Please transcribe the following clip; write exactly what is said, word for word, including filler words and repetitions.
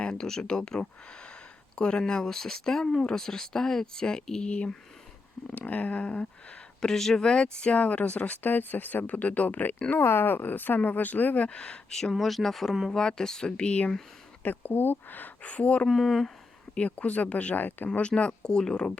Дуже добру кореневу систему, розростається і е, приживеться, розростеться, все буде добре. Ну, а саме важливе, що можна формувати собі таку форму, яку забажаєте. Можна кулю робити.